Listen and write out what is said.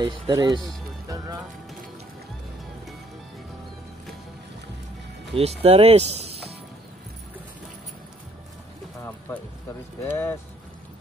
Histeris. Histeris. Sampai histeris, guys.